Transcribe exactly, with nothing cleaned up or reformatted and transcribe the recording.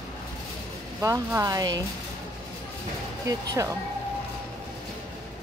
Bahay. Cute siya, oh.